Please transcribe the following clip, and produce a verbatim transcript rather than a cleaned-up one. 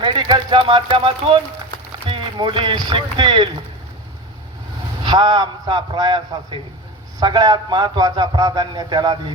मेडिकलच्या माध्यमातून ती मुली शिकतील, हा आमचा प्रयास असेल. सगळ्यात महत्वाचा प्राधान्य त्याला देईल.